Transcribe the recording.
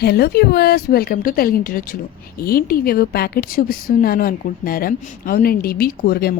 Hello viewers, welcome to తెలుగింటి రుచులు. ఏంటి ఇవేవో ప్యాకెట్స్ చూపిస్తున్నాను అనుకుంటున్నారా? అవునండి, ఇవి కూరగాయ.